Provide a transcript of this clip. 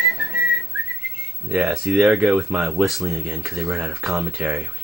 Yeah, see, there I go with my whistling again because they run out of commentary.